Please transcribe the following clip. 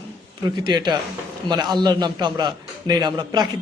প্রকৃতি এটা মানে আল্লাহর নামটা আমরা নেই না, আমরা প্রাকৃতিক।